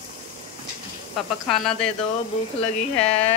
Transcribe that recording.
पापा खाना दे दो, भूख लगी है।